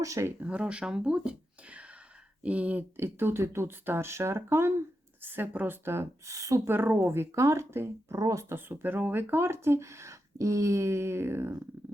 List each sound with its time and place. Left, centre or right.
0.0 s speech: right
0.4 s speech: centre
3.0 s speech: right
6.3 s speech: right
6.7 s speech: right
8.1 s speech: right
8.4 s speech: right